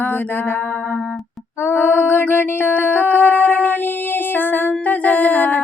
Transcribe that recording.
अगणित करणी संत जन.